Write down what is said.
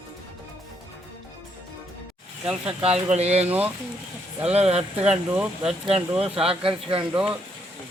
ಕೆಲಸ ಕಾರ್ಯಗಳು ಏನು ಎಲ್ಲರೂ ಹತ್ಕೊಂಡು ಬೆತ್ಕೊಂಡು ಸಹಕರಿಸ್ಕೊಂಡು.